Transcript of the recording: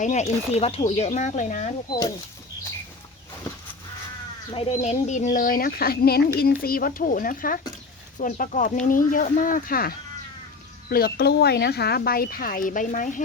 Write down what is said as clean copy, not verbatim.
เนี่ยอินทรีย์วัตถุเยอะมากเลยนะทุกคน ไม่ได้เน้นดินเลยนะคะ เน้นอินทรีย์วัตถุนะคะ ส่วนประกอบในนี้เยอะมากค่ะ เปลือกกล้วยนะคะ ใบไผ่ใบไม้แห้ง